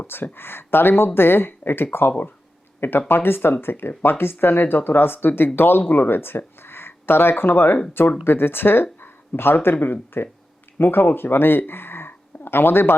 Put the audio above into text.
হচ্ছে। তারই মধ্যে একটি খবর, এটা পাকিস্তান থেকে। পাকিস্তানের যত রাজনৈতিক দলগুলো রয়েছে তারা এখন আবার জোট বেঁধেছে ভারতের বিরুদ্ধে মুখামুখি। মানে আমাদের।